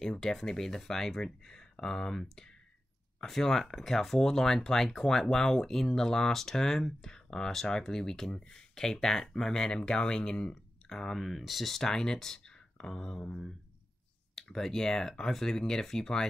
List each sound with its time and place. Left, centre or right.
0.0 s speech: centre